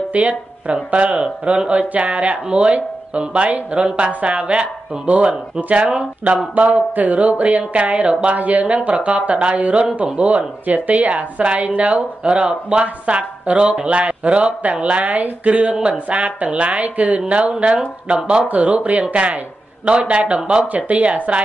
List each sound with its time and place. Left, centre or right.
0.1 s speech: right
8.4 s speech: right
15.7 s speech: right
17.3 s speech: right